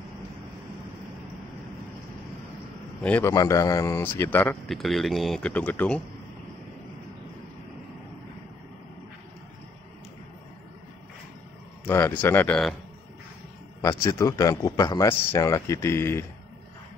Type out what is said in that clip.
Ini pemandangan sekitar dikelilingi gedung-gedung. Nah, di sana ada masjid tuh dengan kubah emas yang lagi di